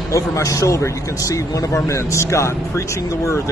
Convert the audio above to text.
Over my shoulder, you can see one of our men, Scott, preaching the word.